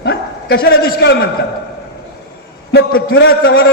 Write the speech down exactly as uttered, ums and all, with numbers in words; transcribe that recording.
हा? कशाला दुष्काळ म्हणतात? मग पृथ्वीराज चव्हाण.